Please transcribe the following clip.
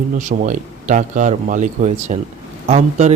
বিভিন্ন সময় টাকার মালিক হয়েছেন। আমতার।